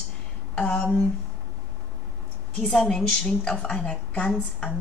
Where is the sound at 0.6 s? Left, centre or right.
Left.